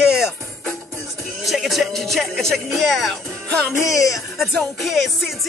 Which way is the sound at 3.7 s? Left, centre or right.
Left.